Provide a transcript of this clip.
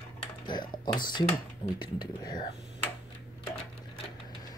Yeah, I'll see what we can do here.